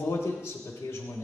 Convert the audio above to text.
Kovoti su tokiais žmonėmis.